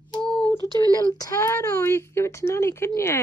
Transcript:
Oh, to do a little turtle. You could give it to Nanny, couldn't you?